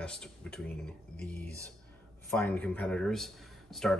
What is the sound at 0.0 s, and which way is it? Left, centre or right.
Speech, centre.